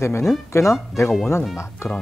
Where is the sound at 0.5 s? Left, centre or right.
Left.